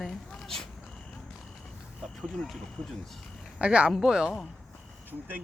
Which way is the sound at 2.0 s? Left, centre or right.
Centre.